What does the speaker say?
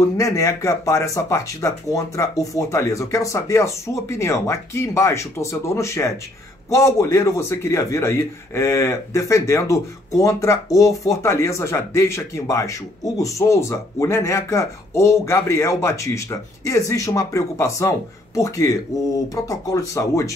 Neneca para essa partida contra o Fortaleza. Eu quero saber a sua opinião aqui embaixo, torcedor, no chat. Qual goleiro você queria ver aí defendendo contra o Fortaleza? Já deixa aqui embaixo. Hugo Souza, o Neneca ou Gabriel Batista. E existe uma preocupação porque o protocolo de saúde